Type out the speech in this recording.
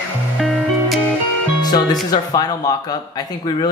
So this is our final mock-up. I think we really